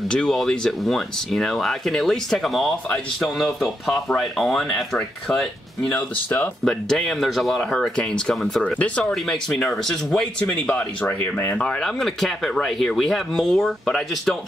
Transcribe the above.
Do all these at once, you know? I can at least take them off. I just don't know if they'll pop right on after I cut, you know, the stuff. But damn, there's a lot of hurricanes coming through. This already makes me nervous. There's way too many bodies right here, man. All right, I'm going to cap it right here. We have more, but I just don't